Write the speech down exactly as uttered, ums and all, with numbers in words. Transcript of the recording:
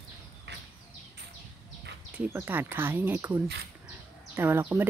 ที่ประกาศขายไงคุณ แต่ว่าเราก็ไม่ได้